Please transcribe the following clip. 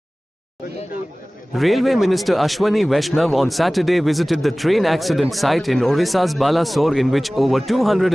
Railway Minister Ashwini Vaishnaw on Saturday visited the train accident site in Orissa's Balasore, in which over 200